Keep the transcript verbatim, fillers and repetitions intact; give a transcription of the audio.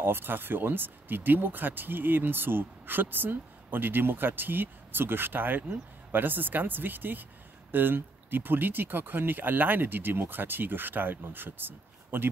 Auftrag für uns, die Demokratie eben zu schützen und die Demokratie zu gestalten, weil das ist ganz wichtig. Die Politiker können nicht alleine die Demokratie gestalten und schützen. Und die